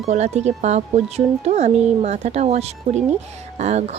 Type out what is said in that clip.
গলা থেকে পা পর্যন্ত। আমি মাথাটা ওয়াশ করিনি।